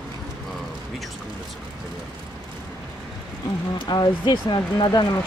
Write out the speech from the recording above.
Вичугская улица, как пример. Угу. А здесь на данном